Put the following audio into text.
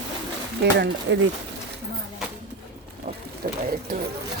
ఈ రెండు ఇది వైట్.